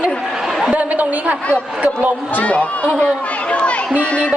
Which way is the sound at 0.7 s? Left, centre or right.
Right.